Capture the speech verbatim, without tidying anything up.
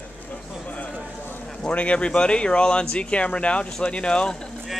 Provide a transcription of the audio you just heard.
Morning, everybody. You're all on Z camera now, just letting you know.